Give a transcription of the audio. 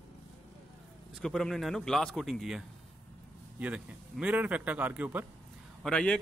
इसके ऊपर हमने nano glass coating की है, ये देखें मिरर इफेक्ट है कार के ऊपर। और आइए।